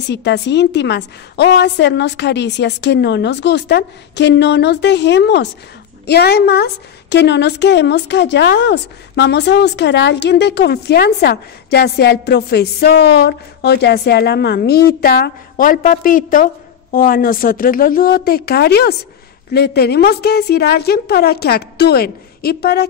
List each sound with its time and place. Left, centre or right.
0.0 s a woman's voice: left